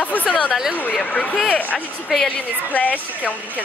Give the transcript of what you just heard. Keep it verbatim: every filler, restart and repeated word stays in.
Tá funcionando, aleluia. Porque a gente veio ali no Splash, que é um brinquedo.